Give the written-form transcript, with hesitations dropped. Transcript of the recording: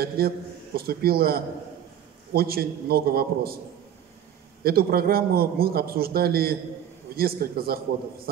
Лет поступило очень много вопросов. Эту программу мы обсуждали в несколько заходов.